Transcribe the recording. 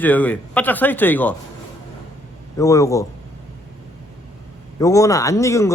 여기 바짝 서있죠, 이거. 요거는 안 익은 거.